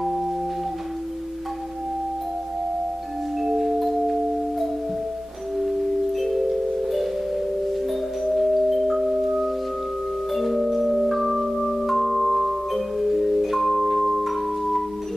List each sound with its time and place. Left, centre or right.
3.3 s music: centre
7.7 s music: centre
10.3 s music: centre